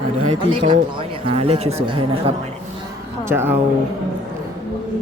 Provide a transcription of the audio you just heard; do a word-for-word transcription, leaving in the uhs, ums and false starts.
เดี๋ยวให้พี่เขาหาเลขสวยๆให้นะครับ จะเอา